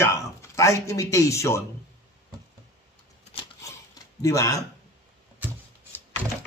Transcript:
Kahit imitation. Di ba?